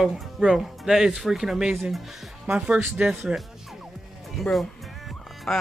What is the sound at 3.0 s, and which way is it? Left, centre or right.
Speech, right.